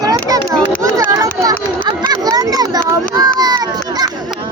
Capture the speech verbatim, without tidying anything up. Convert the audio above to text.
그런데 너무 더럽고 아빠 그런데 너무 티가.